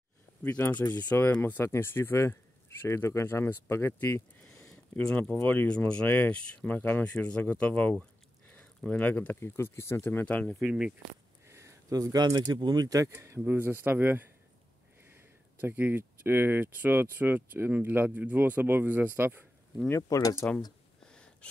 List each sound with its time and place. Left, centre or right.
0.4 s speech: left
8.5 s a sound: centre
9.4 s speech: left
10.2 s speech: centre
10.6 s speech: centre
11.4 s a sound: right
11.9 s speech: right
13.1 s speech: right
20.0 s speech: left
21.1 s a sound: centre